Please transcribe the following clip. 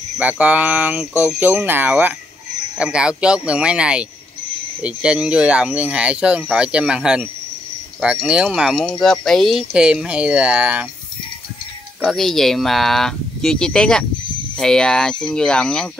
Bà con cô chú nào á tham khảo chốt đường máy này thì xin vui lòng liên hệ số điện thoại trên màn hình. Hoặc nếu mà muốn góp ý thêm hay là có cái gì mà chưa chi tiết á thì xin vui lòng nhắn.